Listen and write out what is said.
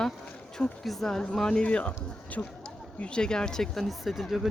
Çok güzel, manevi, çok yüce gerçekten hissediliyor. Böyle.